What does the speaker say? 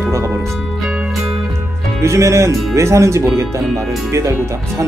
돌아가 버렸습니다. 요즘에는 왜 사는지 모르겠다는 말을 입에 달고 사는